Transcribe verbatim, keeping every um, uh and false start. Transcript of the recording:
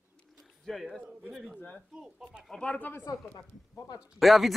Gdzie jest? Bo nie widzę. O, bardzo wysoko, tak. Popatrz. To ja widzę.